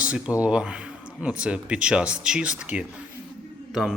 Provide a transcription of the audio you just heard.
Сипало, ну, це під час чистки. Там.